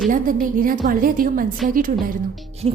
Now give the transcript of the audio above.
എല്ലാം തന്നെ നിനാദ് വളരെയധികം മനസ്സിലാക്കിയിട്ടുണ്ടായിരുന്നു. ഇനി